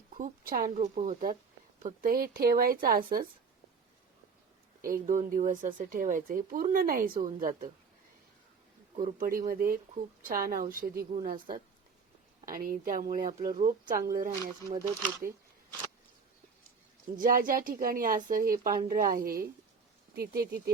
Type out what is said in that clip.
खूप छान रोपं होतात. फक्त हे ठेवायचं असंच 1-2 दिवस असं ठेवायचं, हे पूर्ण नाहीच होऊन जातं. कोरफडीमध्ये खूप छान औषधी गुण असतात आणि त्यामुळे आपलं रोप चांगलं राहण्यास मदत होते. ज्या ज्या ठिकाणी असं हे पांढरं आहे तिथे तिथे.